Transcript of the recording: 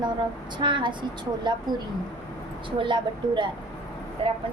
छान अशी छोला पुरी, छोला भटुरा. तर आपण.